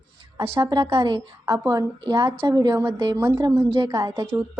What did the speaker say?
अशा प्रकारे आपण या आजच्या व्हिडिओमध्ये मंत्र म्हणजे काय, त्याची उत्पत्ती.